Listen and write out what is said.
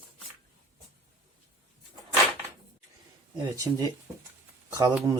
Evet, şimdi kalıbımızı